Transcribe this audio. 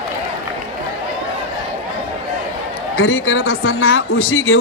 घरी करत असताना उशी घेऊन.